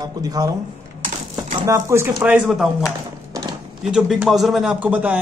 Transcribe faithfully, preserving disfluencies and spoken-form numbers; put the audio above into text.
आपको दिखा रहा हूँ। अब मैं आपको इसके प्राइस बताऊंगा। ये जो बिग माउजर मैंने आपको बताया।